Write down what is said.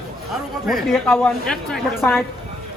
મોટી 51, 61.